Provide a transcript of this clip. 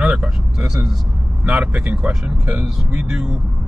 Another question. So this is not a picking question because we do